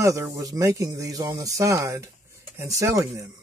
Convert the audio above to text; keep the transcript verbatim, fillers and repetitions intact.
Mother was making these on the side and selling them.